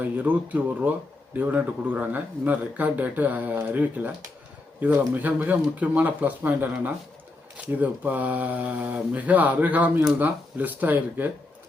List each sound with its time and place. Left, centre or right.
0.0 s speech: right